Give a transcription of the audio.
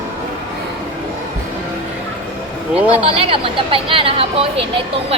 โอ้ เหมือนตอนแรกอะเหมือนจะไปง่ายนะคะ พอเห็นในตรงแบบ